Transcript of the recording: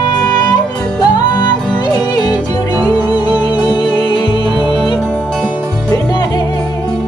그 잊으리 그날의.